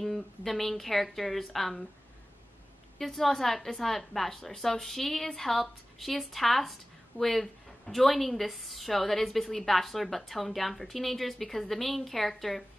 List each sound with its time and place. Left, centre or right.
0.0 s a woman's voice: centre
3.0 s a woman's voice: centre